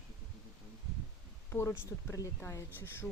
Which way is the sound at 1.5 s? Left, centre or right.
Left.